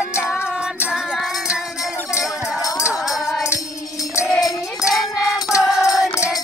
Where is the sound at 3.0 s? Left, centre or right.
Centre.